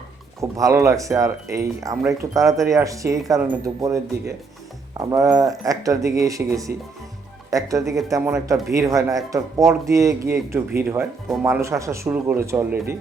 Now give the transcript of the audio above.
খুব ভালো লাগছে। আর এই আমরা একটু তাড়াতাড়ি আসছি এই কারণে, দুপুরের দিকে আমরা একটার দিকে এসে গেছি। একটার দিকে তেমন একটা ভিড় হয় না, একটার পর দিয়ে গিয়ে একটু ভিড় হয়। তো মানুষ আসা শুরু করেছে অলরেডি।